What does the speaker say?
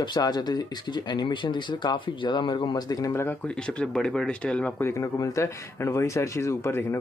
सबसे आ जाते हैं इसकी जो एनिमेशन देख सकते काफ़ी ज़्यादा मेरे को मस्त देखने में लगा। कुछ इस सबसे बड़े बड़े स्टाइल में आपको देखने को मिलता है एंड वही सारी चीज़ें ऊपर देखने।